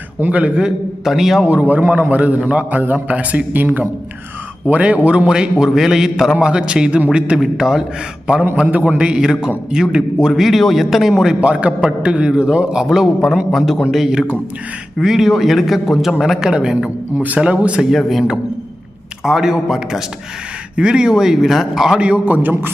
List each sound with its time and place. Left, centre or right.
0.3 s a man's voice: right
0.6 s a man's voice: centre
1.6 s a man's voice: right
4.7 s a man's voice: right; by 6.3 s centre
6.4 s a man's voice: centre
7.3 s a man's voice: centre
9.0 s a man's voice: centre
11.3 s a man's voice: right
12.9 s a man's voice: centre
15.0 s a man's voice: centre
17.2 s a man's voice: right
18.1 s a man's voice: centre
21.9 s a man's voice: right
22.2 s a man's voice: right